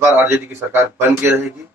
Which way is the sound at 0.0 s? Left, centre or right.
Right.